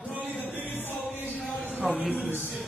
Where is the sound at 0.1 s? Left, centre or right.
Right.